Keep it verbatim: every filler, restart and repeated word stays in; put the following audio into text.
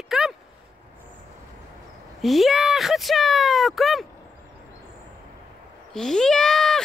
Kom. Ja, goed zo. Kom. Ja.